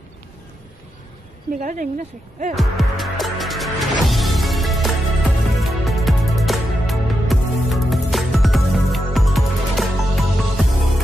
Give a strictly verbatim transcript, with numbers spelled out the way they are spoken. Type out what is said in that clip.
বিকালে যাইমু না।